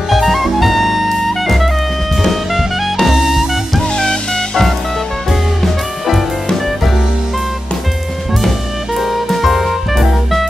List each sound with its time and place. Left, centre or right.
0.1 s jazz: centre
2.2 s music: centre
3.9 s music: centre
5.3 s music: centre
8.9 s music: centre